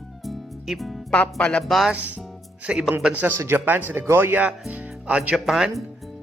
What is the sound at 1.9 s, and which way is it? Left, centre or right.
Speech, centre.